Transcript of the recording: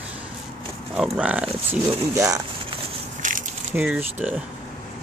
Alright, let's see what we got. Here's the